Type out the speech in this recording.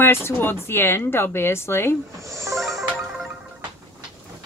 Almost towards the end, obviously.